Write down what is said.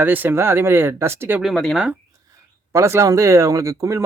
அதே சேம் தான். அதே மாதிரி டஸ்ட் கேபிளையும் பார்த்தீங்கன்னா பழசுலாம் வந்து உங்களுக்கு குமிழ்.